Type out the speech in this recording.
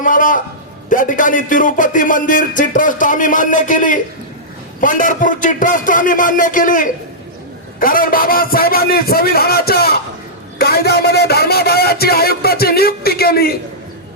आम्हाला त्या ठिकाणी तिरुपती मंदिरची ट्रस्ट आम्ही मान्य केली, पंढरपूरची ट्रस्ट आम्ही मान्य केली, कारण बाबासाहेबांनी संविधानाच्या कायद्यामध्ये धर्मादायाची आयुक्ताची नियुक्ती केली.